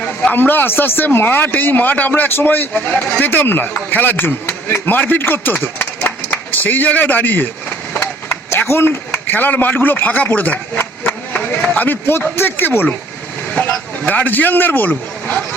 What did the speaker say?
আমরা আস্তে আস্তে মাঠ, এই মাঠ আমরা এক সময় পেতাম না খেলার জন্য, মারপিট করতে হতো। সেই জায়গায় দাঁড়িয়ে এখন খেলার মাঠগুলো ফাঁকা পড়ে থাকে। আমি প্রত্যেককে বলবো, গার্জিয়ানদের বলবো।